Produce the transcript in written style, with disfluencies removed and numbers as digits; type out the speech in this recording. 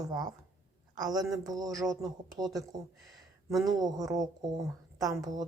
Але не було жодного плодику. Минулого року там було.